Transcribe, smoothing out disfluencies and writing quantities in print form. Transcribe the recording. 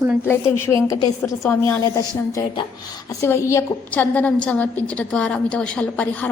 ఉన్నట్లయితే శ్రీ వెంకటేశ్వర స్వామి ఆలయ దర్శనం చేయుట, శివయ్యకు చందనం సమర్పించడం ద్వారా మీ దోషాలు పరిహారం.